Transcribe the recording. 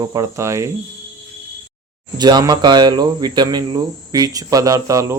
ఉపయోగపడతాయి. జామకాయలో విటమిన్లు, పీచు పదార్థాలు.